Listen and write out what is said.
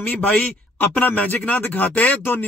भाई अपना मैजिक ना दिखाते तो।